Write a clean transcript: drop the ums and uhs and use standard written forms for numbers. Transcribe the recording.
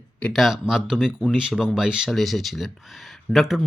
এটা মাধ্যমিক 19 এবং 22 সালে এসেছিলেন। ডক্টর।